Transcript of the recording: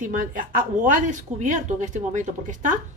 o ha descubierto en este momento, porque está